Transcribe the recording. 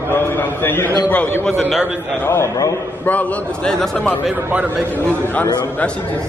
Bro, you know what I'm saying? Bro, you wasn't nervous at all, bro. Bro, I love the stage. That's like my favorite part of making music, honestly. That shit just